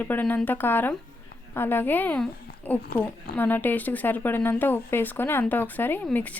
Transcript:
సరిపడినంత కారం, అలాగే ఉప్పు, మన టేస్ట్కి సరిపడినంత ఉప్పు వేసుకొని అంతా ఒకసారి మిక్స్.